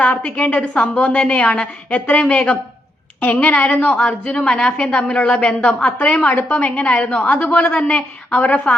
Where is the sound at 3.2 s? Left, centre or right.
Left.